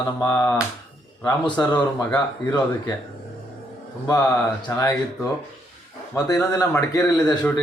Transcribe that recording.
ನಮ್ಮ ರಾಮು ಸರ್ ಅವ್ರ ಮಗ ಹೀರೋ, ಅದಕ್ಕೆ ತುಂಬ ಚೆನ್ನಾಗಿತ್ತು. ಮತ್ತು ಇನ್ನೊಂದಿನ ಮಡಿಕೇರಿಯಲ್ಲಿದೆ ಶೂಟಿಂಗ್.